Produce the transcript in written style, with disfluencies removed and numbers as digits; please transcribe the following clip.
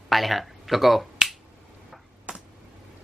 ไปเลยฮะ go go.